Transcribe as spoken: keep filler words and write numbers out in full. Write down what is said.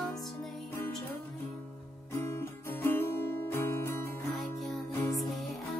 What's your name, Jolene? I can easily.